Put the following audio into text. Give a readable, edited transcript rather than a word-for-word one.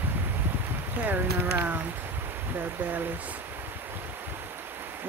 Carrying around their bellies.